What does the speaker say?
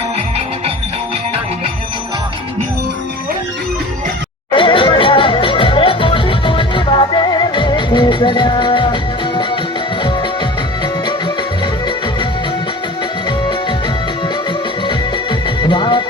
વાત.